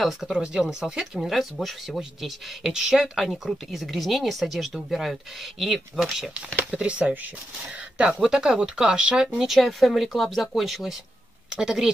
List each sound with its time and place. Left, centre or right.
0.0 s a woman's voice: centre
0.4 s speech: centre
1.2 s a woman's voice: centre
2.7 s a woman's voice: centre
6.7 s speech: right
9.6 s a woman's voice: centre